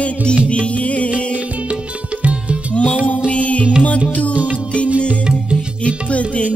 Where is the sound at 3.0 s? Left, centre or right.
Left.